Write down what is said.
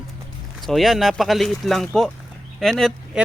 So yan, napakaliit lang po. And